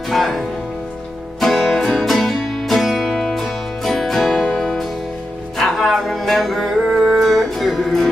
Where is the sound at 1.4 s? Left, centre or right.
Centre.